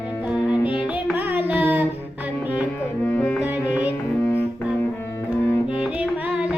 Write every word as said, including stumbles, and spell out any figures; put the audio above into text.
গানের মালা আমি করবো কারে দান, আমার গানের মালা।